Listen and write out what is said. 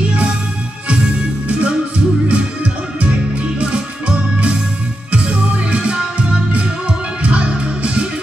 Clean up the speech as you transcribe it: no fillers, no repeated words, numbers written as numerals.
술렁술렁 배 띄워놓고 술이랑 안주.